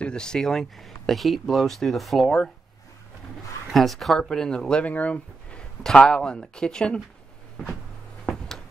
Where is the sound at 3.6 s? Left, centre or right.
Centre.